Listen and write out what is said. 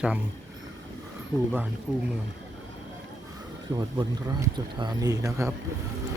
จำ คู่บ้านคู่เมือง จังหวัดอุบลราชธานีนะครับ